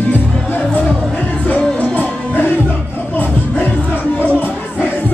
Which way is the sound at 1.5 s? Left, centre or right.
Left.